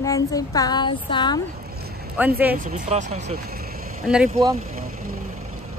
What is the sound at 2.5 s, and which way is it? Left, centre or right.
Speech, right.